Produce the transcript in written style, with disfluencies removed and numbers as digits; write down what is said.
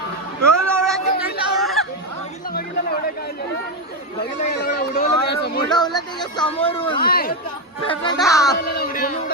उडवलं त्याच्या समोरून.